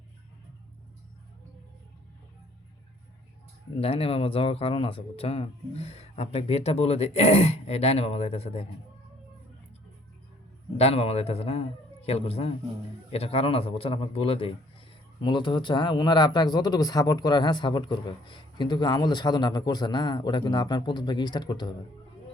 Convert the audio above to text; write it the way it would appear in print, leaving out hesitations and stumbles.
ডাইনে বাবা যাওয়ার কারণ আছে, বুঝছেন? আপনাকে ভেটটা বলে দিই, এই ডাইনে বাবা যাইতেছে দেখেন, ডাইনে বাবা যাইতেছে না, খেয়াল করছেন? এটা কারণ আছে, বুঝছেন? আপনাকে বলে দিই, মূলত হচ্ছে হ্যাঁ, ওনারা আপনাকে যতটুকু সাপোর্ট করার হ্যাঁ সাপোর্ট করবে, কিন্তু আমলের সাধনা আপনি করছেন না, ওটা কিন্তু আপনার প্রথম থেকে স্টার্ট করতে হবে।